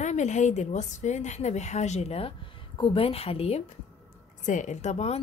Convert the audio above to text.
نعمل هيدي الوصفة نحن بحاجة لكوبين حليب سائل طبعا.